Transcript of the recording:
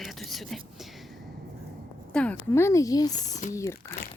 Я тут сюди. Так, в мене є сірка.